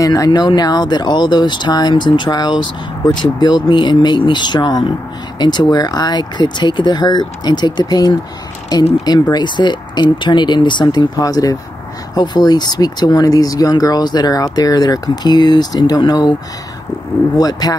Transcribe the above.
And I know now that all those times and trials were to build me and make me strong, and to where I could take the hurt and take the pain and embrace it and turn it into something positive. Hopefully speak to one of these young girls that are out there that are confused and don't know what path.